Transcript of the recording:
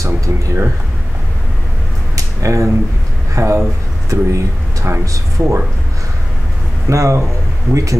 Something here and have 3 times 4. Now we can